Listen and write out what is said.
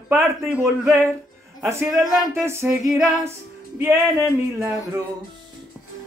Parte y volver, hacia adelante seguirás, vienen milagros.